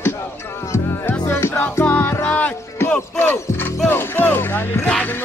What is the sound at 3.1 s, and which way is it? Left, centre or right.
Music, left.